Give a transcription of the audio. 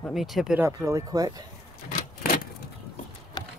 Let me tip it up really quick.